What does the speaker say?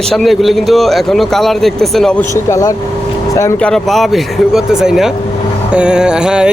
সামনে এগুলো কিন্তু এখনও কালার দেখতেছেন, অবশ্যই কালার। তাই আমি কারো পা বের করতে চাই না। হ্যাঁ।